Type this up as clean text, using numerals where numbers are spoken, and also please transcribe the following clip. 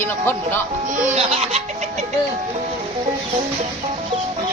ละคนเนาะ